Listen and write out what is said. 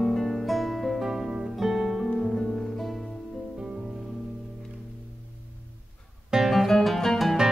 (no speech)